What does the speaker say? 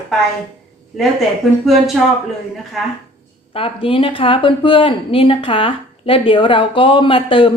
ไป แล้วแต่เพื่อนๆชอบเลยนะคะ ตามนี้นะคะเพื่อนๆนี่นะคะ แล้วเดี๋ยวเราก็มาเติม